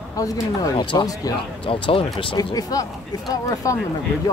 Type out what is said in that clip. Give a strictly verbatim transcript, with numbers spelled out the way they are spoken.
How's he going to know you to I'll tell him. ask you that? I'll tell him if he stands up. If, if that if that were a family member of yours.